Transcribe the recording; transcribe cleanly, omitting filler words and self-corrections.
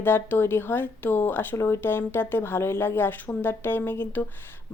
তৈরি হয়। তো আসলে ওই টাইমটাতে ভালোই লাগে। আর সন্ধ্যার টাইমে কিন্তু।